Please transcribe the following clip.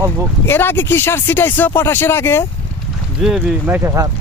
এর আগে কি সার ছিটাইছো পটাশের আগে? জি মাইকা সার।